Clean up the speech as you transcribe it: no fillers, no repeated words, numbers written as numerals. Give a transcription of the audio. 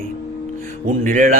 உன் நிழலா.